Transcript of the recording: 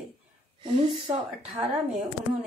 1918 में उन्होंने।